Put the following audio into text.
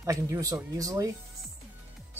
I can do so easily.